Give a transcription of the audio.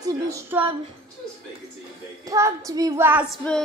To be strawberry. Come to be raspberry.